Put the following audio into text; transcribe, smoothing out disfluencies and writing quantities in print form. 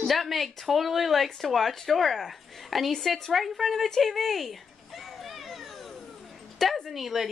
Nutmeg totally likes to watch Dora, and he sits right in front of the TV. Doesn't he,